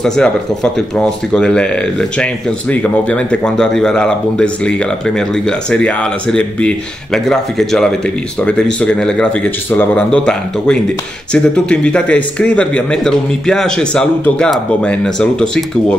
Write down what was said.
Stasera perché ho fatto il pronostico delle Champions League, ma ovviamente quando arriverà la Bundesliga, la Premier League, la Serie A, la Serie B, le grafiche già l'avete visto, avete visto che nelle grafiche ci sto lavorando tanto, quindi siete tutti invitati a iscrivervi, a mettere un mi piace. Saluto Gabboman, saluto Sick Wolf.